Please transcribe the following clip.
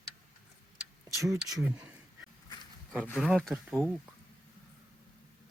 Чуть-чуть. Карбюратор, паук.